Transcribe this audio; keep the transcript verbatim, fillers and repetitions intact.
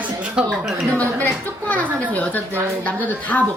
어, 그러면 맨날 조그마한 상에서 여자들, 남자들 다 먹.